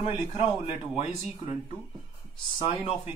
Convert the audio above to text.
मैं लिख रहा हूं let y is equal to sine of।